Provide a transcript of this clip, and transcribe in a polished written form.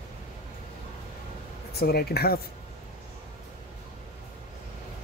So that I can have.